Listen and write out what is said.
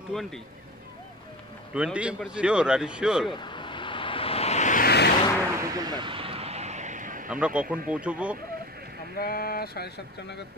20. 20? Sure? Are you sure? Google Map. আমরা কখন পৌঁছবো? আমরা 7:30 নাগাদ।